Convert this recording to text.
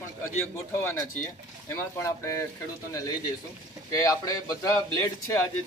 પણ હજી એક ગોઠવવાના છીએ, એમાં પણ આપણે ખેડૂતોને લઈ જઈશું કે આપણે બધા બ્લેડ છે આજે.